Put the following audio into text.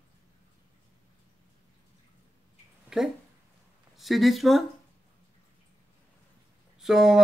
Okay, see this one? So